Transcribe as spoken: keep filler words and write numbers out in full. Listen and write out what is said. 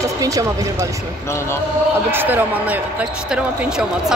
Czas pięcioma wygrywaliśmy. No, no, no. Albo czteroma, naj- tak czteroma, pięcioma.